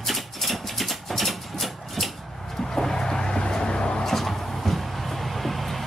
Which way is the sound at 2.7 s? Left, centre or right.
Centre.